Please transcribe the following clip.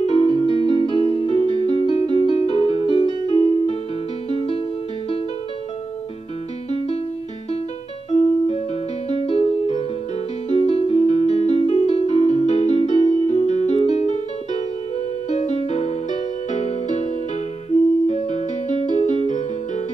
(no speech)